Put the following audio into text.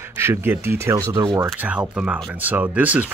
should get details of their work to help them out. And so this is